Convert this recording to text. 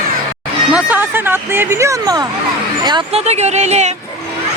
Masal, sen atlayabiliyor musun? E atla da görelim.